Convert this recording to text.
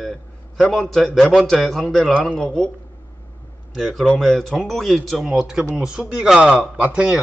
세 번째, 네 번째 상대를 하는 거고, 예, 그러면 전북이 좀 어떻게 보면 수비가 마탱이가.